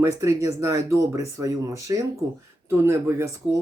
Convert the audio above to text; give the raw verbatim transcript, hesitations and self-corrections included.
Майстриня знає добре свою машинку, то не обов'язково.